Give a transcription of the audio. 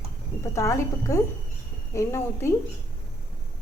இப்போ தாளிப்புக்கு எண்ணெய் ஊற்றி.